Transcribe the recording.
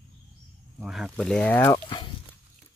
หักไปแล้ว